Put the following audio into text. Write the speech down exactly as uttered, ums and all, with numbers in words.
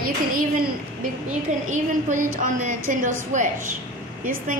You can even you can even put it on the Nintendo Switch. This thing.